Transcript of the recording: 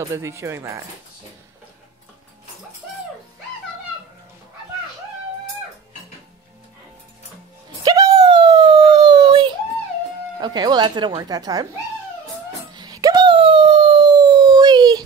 Busy chewing that. Good boy! Okay, well that didn't work that time. Good boy!